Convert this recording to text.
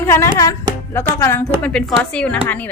ค่ะนะคะ แล้วก็กำลังทุบมันเป็นฟอสซิลนะคะนี่